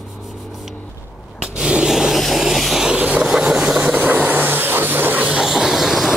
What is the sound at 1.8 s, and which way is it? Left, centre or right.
Vehicle, centre.